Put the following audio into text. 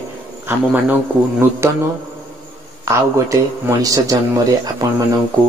ଆମମାନଙ୍କୁ ନୂତନ ଆଉ ଗୋଟେ ମଣିଷ ଜନ୍ମରେ ଆପଣମାନଙ୍କୁ।